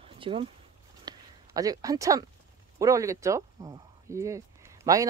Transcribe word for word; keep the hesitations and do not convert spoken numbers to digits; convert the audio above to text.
지금 아직 한참 오래 걸리겠죠? 어, 이게 마이너.